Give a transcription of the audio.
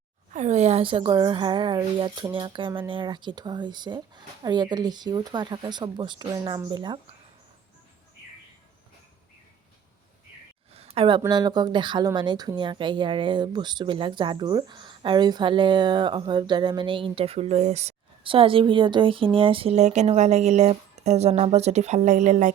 আৰু এয়া হৈছে গঁড়ৰ হাড় আৰু ইয়াত ধুনীয়াকৈ মানে ৰাখি থোৱা হৈছে আৰু ইয়াতে লিখিও থোৱা থাকে চব বস্তুৰে নামবিলাক। আৰু আপোনালোকক দেখালোঁ মানে ধুনীয়াকৈ ইয়াৰে বস্তুবিলাক যাদুৰ। আৰু ইফালে অভয় দাদাই মানে ইণ্টাৰভিউ লৈ আছে। চ' আজিৰ ভিডিঅ'টো এইখিনিয়ে আছিলে। কেনেকুৱা লাগিলে জনাব, যদি ভাল লাগিলে লাইক।